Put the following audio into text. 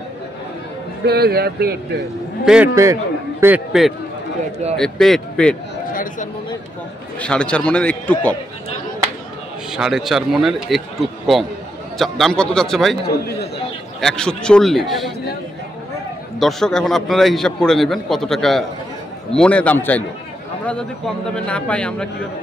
পেট পেট পেট পেট এই পেট পেট 4.5 মনের একটু কম, 4.5 মনের একটু কম। দাম কত যাচ্ছে ভাই? 140। দর্শক এখন আপনারাই হিসাব করে নেবেন কত টাকা মনে দাম চাইলো। আমরা যদি কম দামে না পাই আমরা কিভাবে?